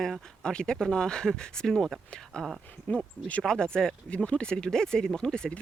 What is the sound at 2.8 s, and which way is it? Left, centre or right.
Speech, left.